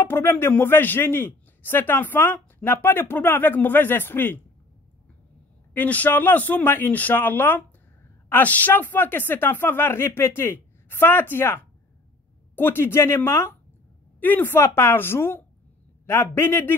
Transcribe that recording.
Problème de mauvais génie. Cet enfant n'a pas de problème avec mauvais esprit. Inch'Allah, summa Inch'Allah, à chaque fois que cet enfant va répéter Fatiha quotidiennement, une fois par jour, la bénédiction.